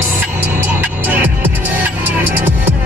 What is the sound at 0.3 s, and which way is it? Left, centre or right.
Music, right.